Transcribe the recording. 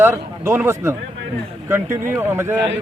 2002 पासनं कंटिन्यू म्हणजे.